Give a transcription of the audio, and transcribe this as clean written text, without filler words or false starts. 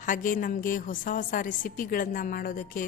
ಹಾಗೆ ನಮಗೆ ಹೊಸ ಹೊಸ ರೆಸಿಪಿಗಳನ್ನು ಮಾಡೋದಕ್ಕೆ.